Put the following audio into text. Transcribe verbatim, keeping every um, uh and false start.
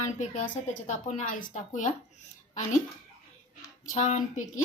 छानपैकी असं त्याच्यात आपण आईस टाकूया आणि छानपैकी.